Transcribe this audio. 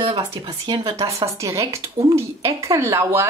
Was dir passieren wird, das, was direkt um die Ecke lauert.